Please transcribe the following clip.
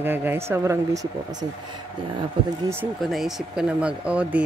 Guys, sobrang busy po kasi. Kaya pagkagising ko, naisip ko na mag-audit.